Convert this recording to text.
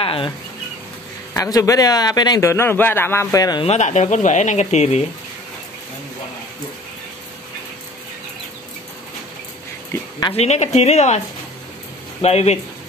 Aku sebenarnya ya ape nang Dono, Mbak, tak mampir. Mau tak telepon Mbak nang Kediri. Aslinya Kediri to, Mas? Mbak Pipit.